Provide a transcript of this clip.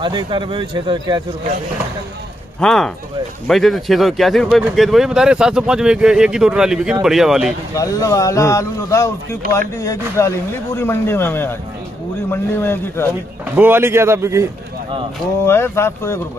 अधिकतर 681 रुपये। हाँ भाई, तो 681 रुपये बिक गए। वही बता रहे 705 में एक ही दो ट्राली बिकी, बढ़िया वाली। कल वाला आलू जो था उसकी क्वालिटी एक ही ट्राली मिली पूरी मंडी में हमें आज, पूरी मंडी में एक ही ट्राली। वो वाली क्या था बिकी? वो है 701 रुपये।